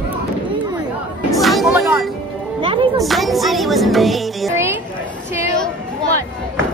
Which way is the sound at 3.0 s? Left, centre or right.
Centre.